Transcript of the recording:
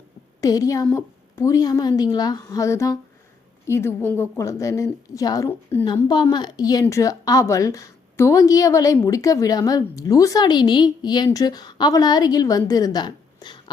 தெரியாமல் புரியாமல் இருந்தீங்களா? அதுதான் இது உங்கள் குழந்தைன்னு யாரும் நம்பாம என்று அவள் துவங்கியவளை முடிக்க விடாமல் லூசாடி நீ என்று அவள் அருகில் வந்திருந்தான்.